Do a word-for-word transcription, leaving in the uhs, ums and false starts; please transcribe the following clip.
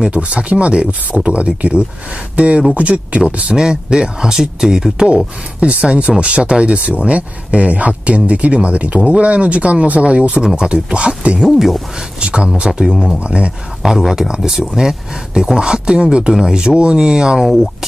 メートル先まで映すことができる。で、ろくじゅっキロですね。で、走っていると、実際にその被写体ですよね。えー、発見できるまでにどのぐらいの時間の差が要するのかというと、はってんよんびょう時間の差というものがね、あるわけなんですよね。で、このはってんよんびょうというのは非常にあの、大き